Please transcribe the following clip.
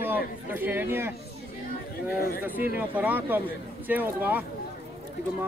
Gašenje z gasilnim aparatom CO2, ki ga ima.